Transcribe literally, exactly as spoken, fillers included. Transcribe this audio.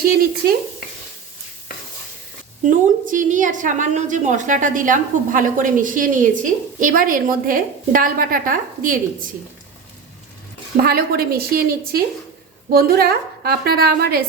মিশিয়ে নিচ্ছি। নুন, চিনি আর সামান্য যে মশলাটা দিলাম খুব ভালো করে মিশিয়ে নিয়েছি। এবার এর মধ্যে ডাল বাটাটা দিয়ে দিচ্ছি, ভালো করে মিশিয়ে নিচ্ছি। বন্ধুরা, আপনারা আমার